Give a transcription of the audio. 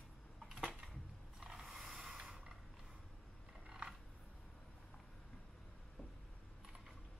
(no speech)